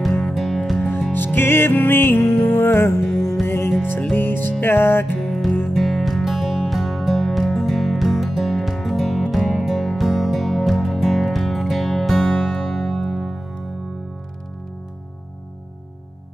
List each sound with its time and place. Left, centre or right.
0.2 s music: centre
1.1 s music: left
2.4 s music: left
3.0 s music: centre
3.4 s music: left
4.2 s music: left
5.2 s music: centre
13.1 s music: centre